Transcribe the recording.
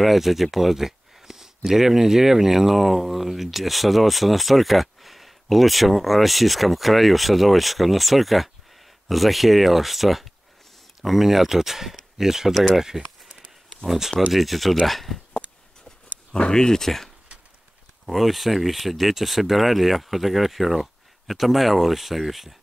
Эти плоды. Деревня деревня, но садоводство настолько в лучшем российском краю садоводческом настолько захерело, что у меня тут есть фотографии. Вот, смотрите туда. Вот видите? Войлочная вишня. Дети собирали, я фотографировал. Это моя войлочная вишня.